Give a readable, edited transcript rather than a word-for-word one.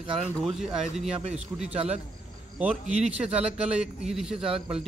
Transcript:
कारण रोज आए दिन यहाँ पे स्कूटी चालक और ई रिक्शा चालक, कल एक ई रिक्शा चालक पलटी।